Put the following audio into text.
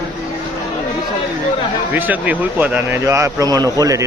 20 દી હુકવા હતા ને જો આ પ્રમાણનો ક્વોલિટી.